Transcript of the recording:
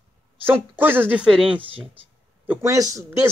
São coisas diferentes, gente. Eu conheço